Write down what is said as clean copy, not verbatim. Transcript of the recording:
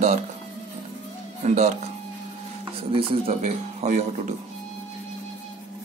Dark and dark. So this is the way how you have to do.